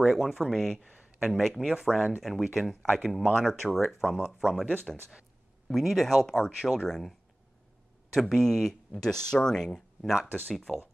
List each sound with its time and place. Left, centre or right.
0.0 s speech: centre
0.8 s a sound: centre
1.3 s speech: centre
1.8 s speech: centre
5.7 s speech: centre
10.2 s speech: right
10.5 s speech: centre